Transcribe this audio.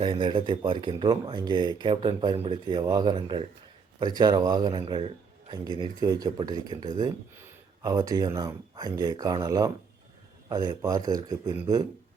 இந்த இடத்தை பார்க்கின்றோம். அங்கே கேப்டன் பயன்படுத்திய வாகனங்கள், பிரச்சார வாகனங்கள் அங்கே நிறுத்தி வைக்கப்பட்டிருக்கின்றது. அவற்றையும் நாம் அங்கே காணலாம். அதை பார்த்ததற்கு பின்பு.